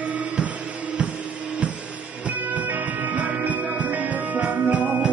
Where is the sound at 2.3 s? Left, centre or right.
Right.